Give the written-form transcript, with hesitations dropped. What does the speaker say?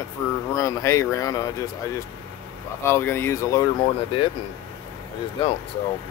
For running the hay around, I thought I was going to use the loader more than I did, and I just don't. So.